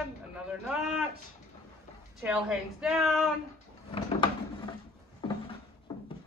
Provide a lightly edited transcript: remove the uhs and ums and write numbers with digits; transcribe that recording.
Another knot. Tail hangs down.